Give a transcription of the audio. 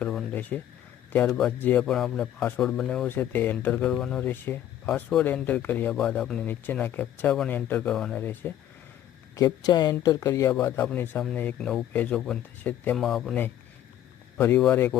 કરવાનું રહેશે. ત્યારબાદ જે પણ આપણે પાસવર્ડ બનાવ્યો છે તે એન્ટર કરવાનો રહેશે. પાસવર્ડ એન્ટર કર્યા બાદ આપણે નીચેના કેપ્ચા પણ એન્ટર કરવાના રહેશે. કેપ્ચા એન્ટર કર્યા બાદ આપણી સામે એક નવું પેજ ઓપન થશે. તેમાં આપણે ફરીવાર એક